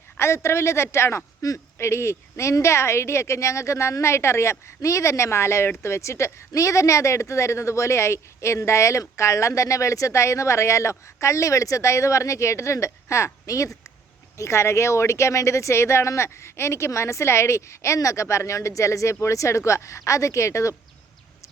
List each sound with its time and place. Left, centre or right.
0.2 s a man's voice: left